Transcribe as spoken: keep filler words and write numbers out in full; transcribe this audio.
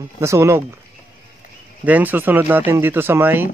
nasunog. Then susunod natin dito sa may